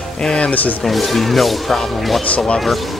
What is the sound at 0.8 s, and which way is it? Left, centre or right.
Speech, centre.